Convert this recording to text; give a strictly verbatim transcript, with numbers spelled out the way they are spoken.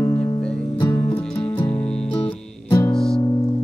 Your face.